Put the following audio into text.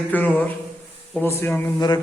Dedektörü var. Olası yangınlara.